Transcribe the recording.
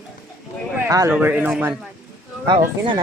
Ah, Lower Inuman. Ah, okay na na.